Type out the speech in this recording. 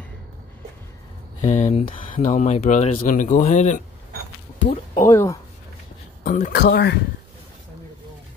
And now my brother is gonna go ahead and put oil on the car.